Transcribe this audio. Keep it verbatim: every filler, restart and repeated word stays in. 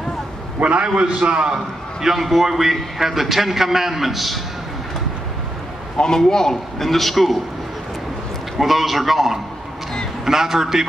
When I was a young boy, we had the Ten Commandments on the wall in the school. Well, those are gone. And I've heard people.